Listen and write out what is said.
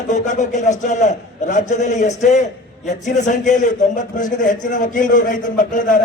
ಗೋಕಾಕ್ ವಕೀಲರು ಅಷ್ಟೇ ಅಲ್ಲ, ರಾಜ್ಯದಲ್ಲಿ ಎಷ್ಟೇ ಹೆಚ್ಚಿನ ಸಂಖ್ಯೆಯಲ್ಲಿ 90% ಹೆಚ್ಚಿನ ವಕೀಲರು ರೈತರ ಮಕ್ಕಳಿದ್ದಾರೆ.